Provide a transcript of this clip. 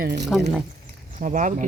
మా బాబుకి.